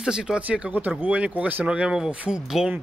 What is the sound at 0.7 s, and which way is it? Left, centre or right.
Speech, right.